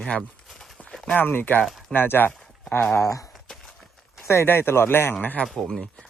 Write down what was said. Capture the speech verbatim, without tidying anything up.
ครับ น้ำนี่ก็น่าจะอ่า ใส่ได้ตลอดแรงนะครับผมนี่